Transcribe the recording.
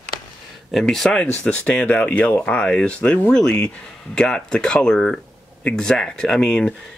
And besides the standout yellow eyes, they really got the color exact. I mean,